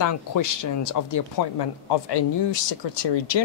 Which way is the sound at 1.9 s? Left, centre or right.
Left.